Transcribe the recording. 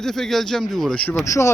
Hedefe geleceğim diye uğraşıyor. Bak şu.